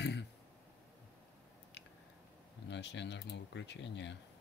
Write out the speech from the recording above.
Но если я нажму выключение,